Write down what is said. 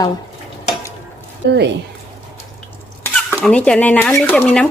เอ้ย อันนี้จะในน้ำนี้จะมีน้ำ